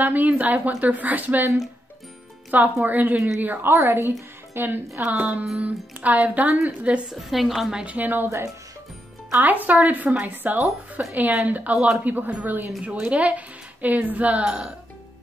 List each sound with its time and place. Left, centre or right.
0.0 s a woman's voice: right
2.5 s speech: right
3.7 s a woman's voice: right
5.0 s music: right
5.6 s speech: right
7.1 s a woman's voice: centre
7.7 s speech: right
9.4 s a woman's voice: right
14.4 s speech: centre